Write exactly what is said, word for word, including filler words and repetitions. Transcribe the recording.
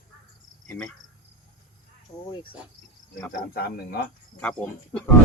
เห็นไหม โอ้เลขสาม หนึ่งสามสามหนึ่งเนาะ ครับผมก็